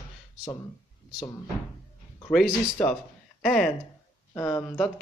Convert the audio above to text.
Some crazy stuff. And that.